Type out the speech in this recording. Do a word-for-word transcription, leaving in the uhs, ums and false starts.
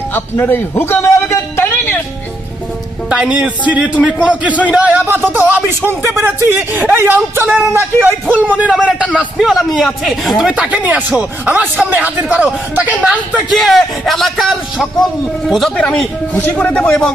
আপনার এই হুকুমে আমাকে টেনে নিয়ে আসবে। তাইনি সিরি, তুমি কোনো কিছুই নয়। আপাতত আমি শুনতে পেরেছি এই অঞ্চলের নাকি ওই ফুলমণি নামের একটা নাচনিওয়ালা মেয়ে আছে, তুমি তাকে নিয়ে আসো, আমার সামনে হাজির করো। তাকে নাচ দেখিয়ে এলাকার সকল প্রজাদের আমি খুশি করে দেবো এবং।